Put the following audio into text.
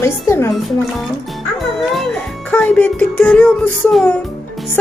İstemiyor musun ama? Ama böyle. Kaybettik, görüyor musun?